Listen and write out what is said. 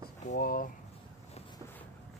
Squaw.